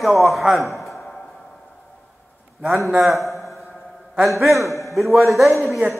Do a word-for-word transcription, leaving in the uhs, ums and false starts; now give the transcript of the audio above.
وأرحامك، لأن البر بالوالدين.